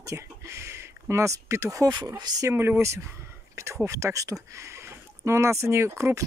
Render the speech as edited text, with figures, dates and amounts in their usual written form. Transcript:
У нас петухов 7 или 8 петухов, так что... Но у нас они крупные.